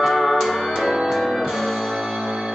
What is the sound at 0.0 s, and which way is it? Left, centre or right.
Music, centre.